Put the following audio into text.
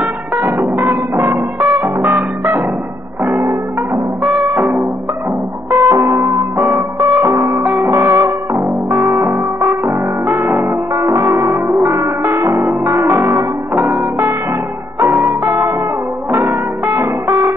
(no speech)